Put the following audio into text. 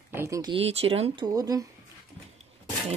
E aí tem que ir tirando tudo.